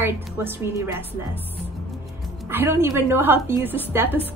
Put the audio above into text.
Was really restless. I don't even know how to use a stethoscope.